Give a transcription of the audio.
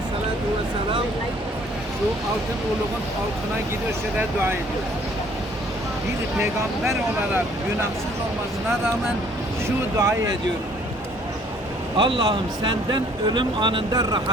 Salatu ve selam şu altın uluğun altına giriyor, şöyle dua ediyor. Bir peygamber olarak günahsız olmasına rağmen şu duayı ediyor. Allah'ım senden ölüm anında rahat.